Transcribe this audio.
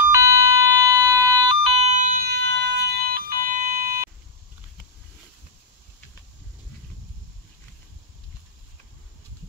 (no speech)